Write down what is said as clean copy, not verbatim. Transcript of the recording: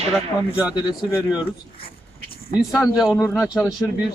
Bırakma mücadelesi veriyoruz. İnsanca onuruna çalışır bir